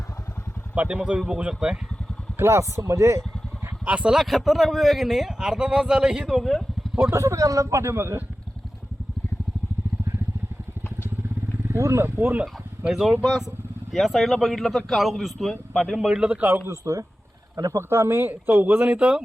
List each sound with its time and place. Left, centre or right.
0.8 s a man's voice: right
2.4 s speech: right
3.8 s speech: right
4.1 s speech: centre
6.2 s speech: centre
7.1 s speech: right
11.7 s speech: right
12.0 s speech: right
12.9 s a man's voice: centre
16.0 s a man's voice: centre
16.4 s speech: right
16.6 s speech: right
17.7 s speech: right; by 19.2 s centre